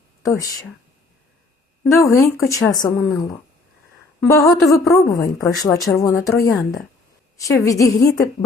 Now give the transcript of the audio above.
Тощо. Довгенько часу минуло. Багато випробувань пройшла червона троянда, щоб відігріти.